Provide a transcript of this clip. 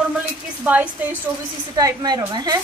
Normal 21, 22, 23, 24 इस type में रहे हैं।